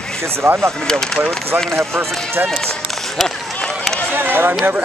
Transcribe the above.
Kids that I'm not going to be able to play with because I'm going to have perfect attendance. And I've never.